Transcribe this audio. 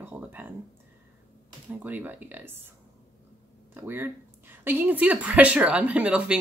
Hold a pen. Like, what about you guys? Is that weird? Like, you can see the pressure on my middle finger.